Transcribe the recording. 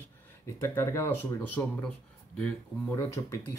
está cargada sobre los hombros de un morocho petizo.